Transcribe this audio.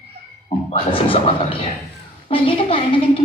മനസ്സിന് സമാധാനമില്ല. വല്യേട്ടൻ പറയണത് എനിക്ക്.